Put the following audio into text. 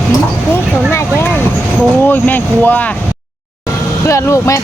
นี่ของแม่เด้น โอ้ยแม่กลัว เพื่อลูกแม่